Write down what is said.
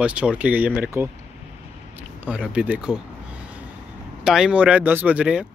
बस छोड़ के गई है मेरे को। और अभी देखो टाइम हो रहा है 10 बज रहे हैं।